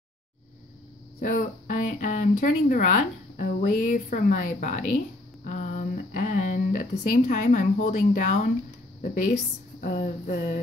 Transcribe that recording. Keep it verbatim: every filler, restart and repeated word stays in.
So I am turning the rod away from my body, um, and at the same time I'm holding down the base of the